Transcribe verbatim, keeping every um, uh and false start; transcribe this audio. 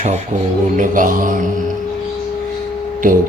সকল গান। তো।